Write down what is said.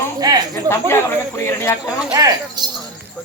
என் தம்பியாக விளங்கக்கூடிய இரணியாக்கனும்.